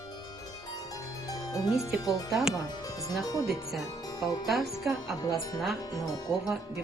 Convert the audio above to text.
У місті Полтава знаходиться Полтавська обласна наукова бібліотека.